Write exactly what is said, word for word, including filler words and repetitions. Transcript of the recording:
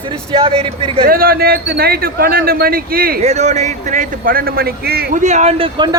சிருஷ்டியாக இருப்பீர்கள். ஏதோ நேத்து நைட்டு பன்னெண்டு மணிக்கு ஏதோ நேற்று நேற்று பன்னெண்டு மணிக்கு புதிய ஆண்டு கொண்டா.